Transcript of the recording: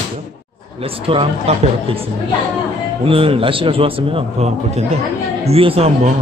레스토랑, 카페 이렇게 있습니다. 오늘 날씨가 좋았으면 더 볼 텐데 위에서 한번.